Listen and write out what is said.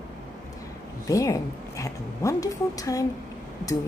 Bear had a wonderful time doing.